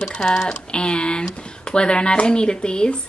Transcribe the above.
Divacup and whether or not I needed these.